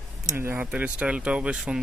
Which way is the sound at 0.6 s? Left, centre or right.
Right.